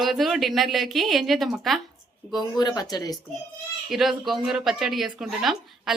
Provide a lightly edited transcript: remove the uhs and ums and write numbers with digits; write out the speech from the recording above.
రోజు డిన్నర్లోకి ఏం చేద్దాం అక్క? గోంగూర పచ్చడి చేసుకుందాం. ఈరోజు గోంగూర పచ్చడి చేసుకుంటున్నాం.